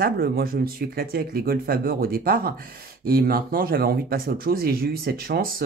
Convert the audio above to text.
Moi, je me suis éclatée avec les Goldfaber au départ. Et maintenant, j'avais envie de passer à autre chose et j'ai eu cette chance.